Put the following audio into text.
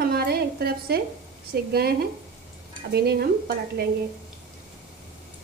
हमारे एक तरफ से सिक गए हैं। अब इन्हें हम पलट लेंगे।